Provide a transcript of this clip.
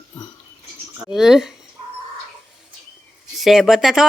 เออ แซ่บบ่ตาท